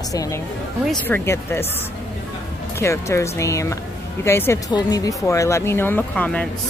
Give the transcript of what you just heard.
Standing. I always forget this character's name. You guys have told me before. Let me know in the comments.